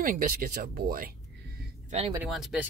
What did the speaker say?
Assuming Biscuit's a boy. If anybody wants Biscuit.